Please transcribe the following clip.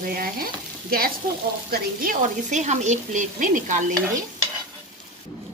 गया है। गैस को ऑफ करेंगे और इसे हम एक प्लेट में निकाल लेंगे।